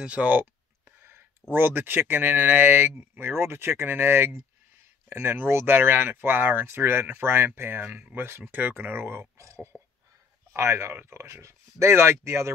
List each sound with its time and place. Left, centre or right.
0.0 s a sound: right
1.5 s speech: right
9.4 s speech: right